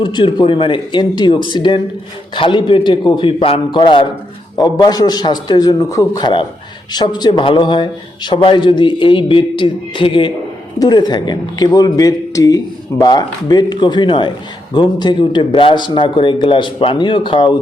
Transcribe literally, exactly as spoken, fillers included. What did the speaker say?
প্রচুর পরিমাণে অ্যান্টিঅক্সিডেন্ট। খালি পেটে কফি পান করার অভ্যাসও স্বাস্থ্যের জন্য খুব খারাপ। সবচেয়ে ভালো হয় সবাই যদি এই বেডটি থেকে দূরে থাকেন। কেবল বেড টি বা বেড কফি নয়, ঘুম থেকে উঠে ব্রাশ না করে গ্লাস পানিও খাওয়া।